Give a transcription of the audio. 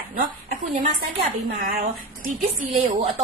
နော်။အခုညီမစမ်းပြပေးမှာကတော့ဒီပစ္စည်းလေးကိုအ